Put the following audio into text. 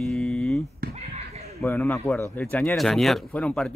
Bueno, no me acuerdo. El Chañar, fueron partidos.